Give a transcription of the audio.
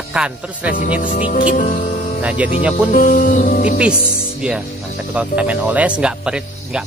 Kan terus resinnya itu sedikit. Nah, jadinya pun tipis dia. Nah, tapi kalau kita main oles nggak perit, nggak.